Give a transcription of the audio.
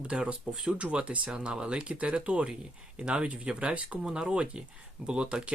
Буде розповсюджуватися на великі території, і навіть в єврейському народі було таке.